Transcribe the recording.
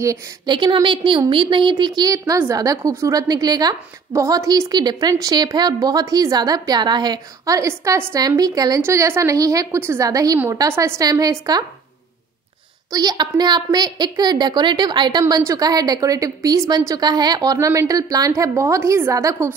लेकिन हमें इतनी उम्मीद नहीं थी कि ये इतना ज़्यादा खूबसूरत निकलेगा। बहुत ही इसकी डिफरेंट शेप है और बहुत ही ज़्यादा प्यारा है। और इसका स्टेम भी कैलेंचो जैसा नहीं है, कुछ ज़्यादा ही मोटा सा स्टेम है इसका। तो ये अपने आप में एक डेकोरेटिव आइटम बन चुका है, डेकोरेटिव पीस बन चुका है, ऑर्नामेंटल प्लांट है, बहुत ही ज़्यादा खूबसूरत।